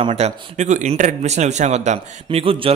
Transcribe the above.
అనమాట. మీకు inter admission విషయానికి వద్దాం. మీకు.